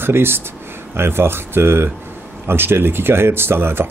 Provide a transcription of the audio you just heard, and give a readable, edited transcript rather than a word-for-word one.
Ist. Einfach anstelle Gigahertz dann einfach.